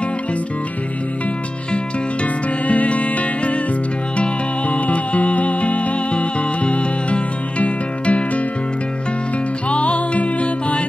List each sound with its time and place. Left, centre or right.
2.7 s music: left
9.7 s music: left